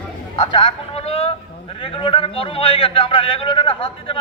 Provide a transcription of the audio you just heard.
আচ্ছা, এখন হলো রেগুলেটর গরম হয়ে গেছে, আমরা রেগুলেটরে হাত দিতে।